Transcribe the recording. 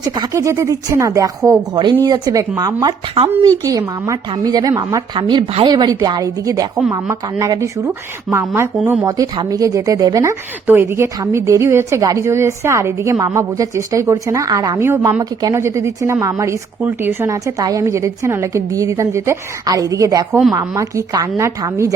কাকে যেতে দিচ্ছে না, দেখো ঘরে নিয়ে যাচ্ছে ব্যাগ, মাম্মা ঠাম্মিকে। মামা ঠাম্মি যাবে মামার ঠাম্মির ভাইয়ের বাড়িতে। আর এদিকে দেখো মাম্মা কান্নাকাটি শুরু, মাম্মা কোনো মতে ঠাম্মিকে যেতে দেবে না। তো এদিকে ঠাম্মি দেরি হয়ে যাচ্ছে, গাড়ি চলে এসেছে। আর এদিকে মামা বোঝার চেষ্টাই করছে না। আর আমিও মামাকে কেন যেতে দিচ্ছি না, মামার স্কুল টিউশন আছে তাই আমি যেতে দিচ্ছি না, ওনাকে দিয়ে দিতাম যেতে। আর এদিকে দেখো মাম্মা কি কান্না, ঠাম্মি।